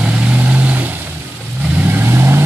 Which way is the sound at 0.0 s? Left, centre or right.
Centre.